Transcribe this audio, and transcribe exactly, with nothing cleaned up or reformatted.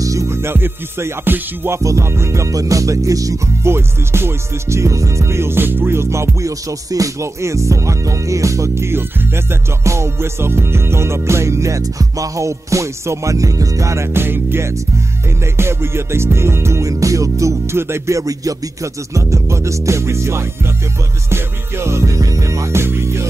You. Now if you say I piss you off, well, I bring up another issue. Voices, choices, chills and spills and thrills. My wheels show sin, glow in, so I go in for kills. That's at your own risk, so who you gonna blame? That's my whole point, so my niggas gotta aim gats. In they area, they still do and will do till they bury ya, because it's nothing but a stereo. It's like nothing but a stereo, living in my area.